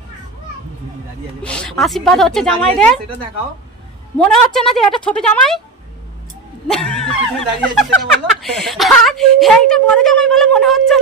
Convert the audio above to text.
আশীর্বাদ হচ্ছে জামাইদের। মনে হচ্ছে না যে এটা ছোট জামাই, এইটা বড় জামাই বলে মনে হচ্ছে।